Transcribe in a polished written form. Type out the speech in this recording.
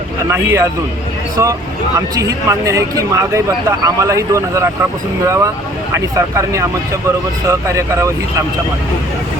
नाही आहे अजून. सो आमची हीच मागणी आहे की महागाई भत्ता आम्हालाही 2018पासून मिळावा आणि सरकारने आमच्याबरोबर सहकार्य करावं, हीच आमच्या मागणी.